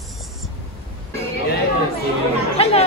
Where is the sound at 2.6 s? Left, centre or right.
Centre.